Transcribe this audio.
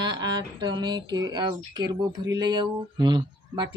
આ તમે આ કેરબો ભરી લઈ આવો. બાટલી.